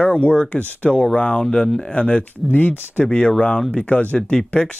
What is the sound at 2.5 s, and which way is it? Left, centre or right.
Speech, left.